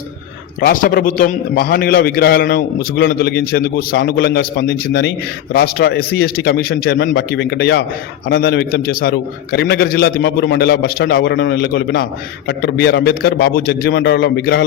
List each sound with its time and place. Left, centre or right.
0.6 s a man's voice: left